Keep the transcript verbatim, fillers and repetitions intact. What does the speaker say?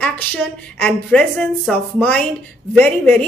Action and presence of mind very very.